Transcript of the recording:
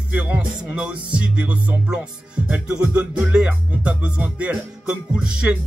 Différences, on a aussi des ressemblances. Elle te redonne de l'air quand t'as besoin d'elle, comme Kool Shen.